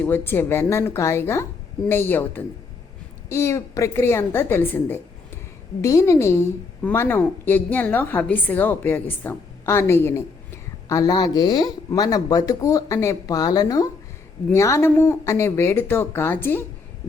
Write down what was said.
వచ్చే వెన్నను కాయగా నెయ్యి అవుతుంది. ఈ ప్రక్రియ అంతా తెలిసిందే. దీనిని మనం యజ్ఞంలో హవిస్సుగా ఉపయోగిస్తాం ఆ నెయ్యిని. అలాగే మన బతుకు అనే పాలను జ్ఞానము అనే వేడితో కాచి